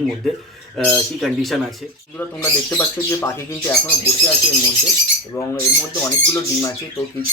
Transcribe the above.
মধ্যে কী কন্ডিশন আছে। বন্ধুরা, তোমরা দেখতে পাচ্ছ যে পাখি কিন্তু এখনও বসে আছে এর মধ্যে, এবং এর মধ্যে অনেকগুলো ডিম আছে। তো কিছু